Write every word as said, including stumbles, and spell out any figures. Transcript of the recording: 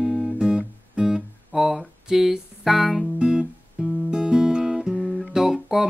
おじさん、どこ。